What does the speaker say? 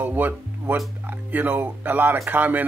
What you know, a lot of comment.